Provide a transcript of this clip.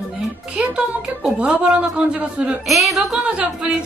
ね。系統も結構バラバラな感じがする。どこのショップにし